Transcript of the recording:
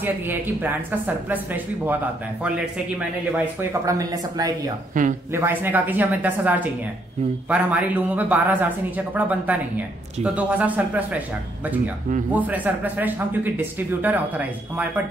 ये है कि ब्रांड्स का सरप्लस फ्रेश भी बहुत आता है। फॉर लेट से कि मैंने लिवाइस को ये कपड़ा मिलने सप्लाई किया, लिवाइस ने कहा कि जी हमें 10,000 चाहिए, पर हमारी लूमो पे 12,000 से नीचे कपड़ा बनता नहीं है, तो 2,000 सरप्लस फ्रेश बच गया। वो सरप्लस फ्रेश हम क्योंकि डिस्ट्रीब्यूटर ऑथराइज, हमारे पास।